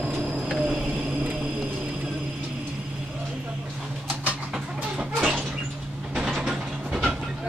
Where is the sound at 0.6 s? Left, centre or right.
Right.